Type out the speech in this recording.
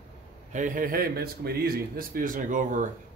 Hey, hey, hey, Med School Made Easy. This video is going to go over